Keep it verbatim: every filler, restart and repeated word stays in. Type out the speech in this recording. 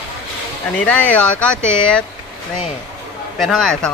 อันนี้ได้ร้อยเก้าเจ็ดนี่ เป็นเท่าไหร่